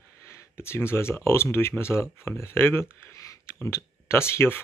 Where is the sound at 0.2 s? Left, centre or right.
Left.